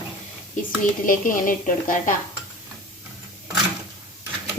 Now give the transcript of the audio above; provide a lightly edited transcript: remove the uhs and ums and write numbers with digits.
ഈ സ്വീറ്റിലേക്ക് ഇങ്ങനെ ഇട്ട് കൊടുക്കാം കേട്ടോ.